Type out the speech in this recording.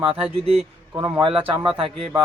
মাথায় যদি কোনো ময়লা চামড়া থাকে বা।